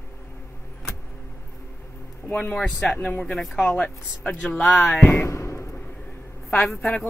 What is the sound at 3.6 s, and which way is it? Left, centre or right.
Speech, left.